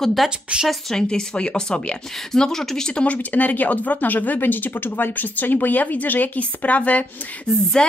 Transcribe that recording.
Dać przestrzeń tej swojej osobie. Znowuż oczywiście to może być energia odwrotna, że wy będziecie potrzebowali przestrzeni, bo ja widzę, że jakieś sprawy